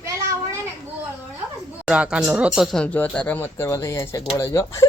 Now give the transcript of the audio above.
પેલા વળે ને ગોળ વળે હો, પછી. આ કાનનો રોતો છે ને, જો અત્યારે રમત કરવા લઈ જાય છે ગોળે જો.